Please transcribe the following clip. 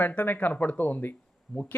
వెంటనే కనపడుతూ ఉంది. ముఖ్య.